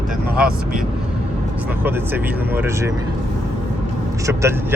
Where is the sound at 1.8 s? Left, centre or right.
Centre.